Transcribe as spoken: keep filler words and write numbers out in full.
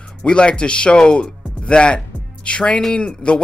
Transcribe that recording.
We like to show that training the